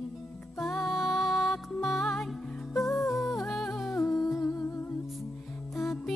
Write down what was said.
Back my roots.